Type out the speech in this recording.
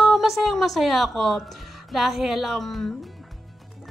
Masayang masaya ako dahil